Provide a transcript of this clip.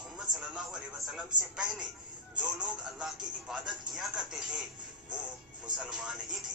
मोहम्मद सल्लल्लाहु अलैहि वसल्लम से पहले जो लोग अल्लाह की इबादत किया करते थे वो मुसलमान ही थे।